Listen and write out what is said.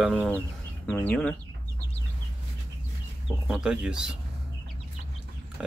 No ninho, né? Por conta disso.